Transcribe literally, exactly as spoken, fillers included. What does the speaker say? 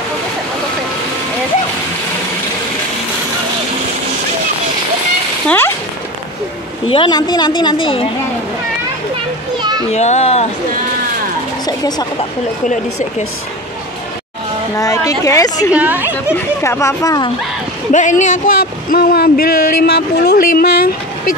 Hah? Iya, nanti nanti nanti. Iya. Sik guys, aku tak golek-golek dhisik guys. Nah, iki guys. Gak apa-apa. Mbak, ini aku mau ambil lima puluh lima.